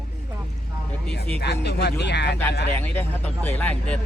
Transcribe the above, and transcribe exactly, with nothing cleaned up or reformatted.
เดี๋ยวตีสี่ครึ่งนี่คือหยุดทำการแสดงนี่ได้อถ้าต้องเตยล่างเตย